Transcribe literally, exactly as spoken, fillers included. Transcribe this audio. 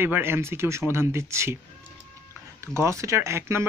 এবার এমসিকিউ সমাধান দিচ্ছি। তো গ সেটের এক নম্বর।